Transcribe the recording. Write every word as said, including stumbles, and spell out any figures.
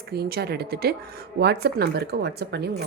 Screenshot எடுத்துகிட்டு WhatsApp நம்பருக்கு WhatsApp பண்ணி உங்கள்.